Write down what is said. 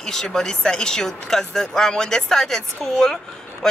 Issue, but it's an issue because when they started school, when